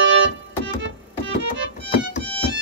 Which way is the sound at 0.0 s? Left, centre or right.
Right.